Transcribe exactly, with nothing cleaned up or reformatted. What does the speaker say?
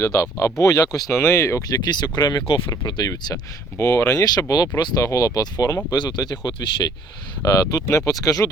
Виглядав, або якось на неї ок- якісь окремі кофри продаються. Бо раніше було просто гола платформа без вот этих от вещей. Е, Тут не подскажу.